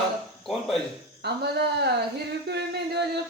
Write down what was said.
कोण पाहिजे? आम्हाला हिरवी पिवळी मेहंदीवालीला.